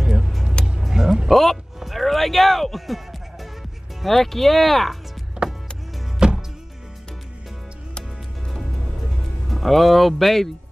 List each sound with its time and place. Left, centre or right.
0.0 s music: centre
0.7 s vehicle: centre
1.3 s speech: centre
1.8 s music: centre
4.0 s speech: centre
5.4 s music: right
9.5 s speech: centre